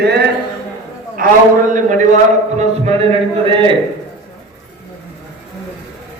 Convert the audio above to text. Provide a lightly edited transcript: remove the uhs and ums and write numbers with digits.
ಆ ಊರಲ್ಲಿ ಮಡಿವಾಳಪ್ಪನ ಸ್ಮರಣೆ ನಡೀತದೆ.